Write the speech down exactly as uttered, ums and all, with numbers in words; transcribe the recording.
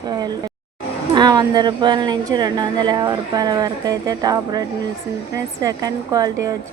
కాయలు. వంద రూపాయల నుంచి రెండు వందల యాభై రూపాయల వరకు అయితే టాప్ రేట్ నిలిచింది friends. Second quality వచ్చి.